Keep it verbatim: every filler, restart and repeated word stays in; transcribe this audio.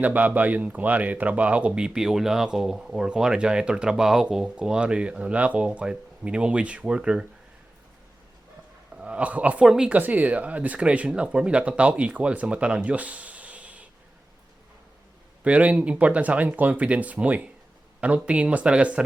Binababa yun, kunwari, trabaho ko, B P O lang ako, or kunwari, janitor trabaho ko, kunwari, ano lang ako, kahit minimum wage worker. Uh, uh, for me kasi, uh, discretion lang. For me, lahat ng tao equal sa mata ng Diyos. Pero yung important sa akin, confidence mo eh. Anong tingin mo talaga sa